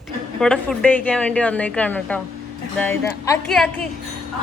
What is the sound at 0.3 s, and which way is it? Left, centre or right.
A woman's voice, centre.